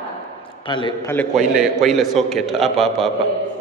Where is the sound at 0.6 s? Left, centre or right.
Centre.